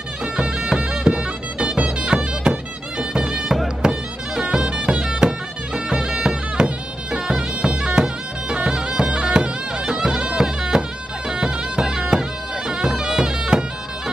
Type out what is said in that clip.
(no speech)